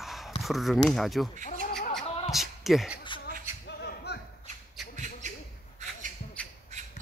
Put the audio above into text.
푸르름이 아주 짙게.